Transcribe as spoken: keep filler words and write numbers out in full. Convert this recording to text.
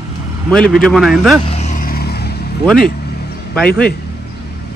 मैले भिडियो बनाएँ नि त, हो नि भाइ खोइ।